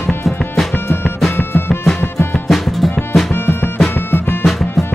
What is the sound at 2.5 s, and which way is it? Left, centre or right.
Music, centre.